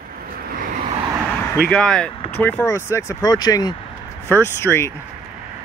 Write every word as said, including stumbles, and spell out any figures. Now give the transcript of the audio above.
We got twenty-four oh six approaching First Street.